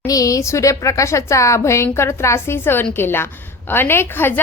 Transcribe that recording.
आणि सूर्यप्रकाशाचा भयंकर त्रासही सहन केला. अनेक हजार.